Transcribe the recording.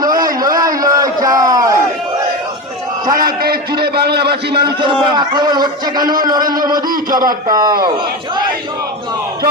লড়াই লড়াই লড়াই চাই। সারা দেশ জুড়ে বাংলাভাষী মানুষের উপর আক্রমণ হচ্ছে কেন? নরেন্দ্র মোদী, জবাব দাও।